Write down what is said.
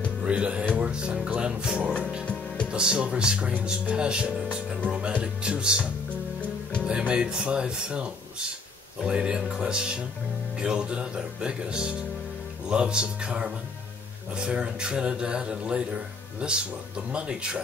Rita Hayworth and Glenn Ford, the silver screen's passionate and romantic twosome. They made 5 films. The Lady in Question, Gilda, their biggest, Loves of Carmen, Affair in Trinidad, and later this one, The Money Trap.